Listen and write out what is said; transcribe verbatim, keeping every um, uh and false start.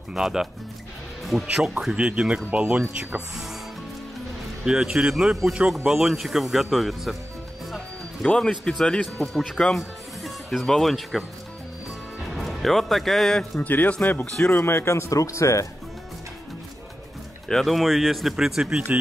Надо. Пучок Вегиных баллончиков. И очередной пучок баллончиков готовится. Главный специалист по пучкам из баллончиков. И вот такая интересная буксируемая конструкция. Я думаю, если прицепить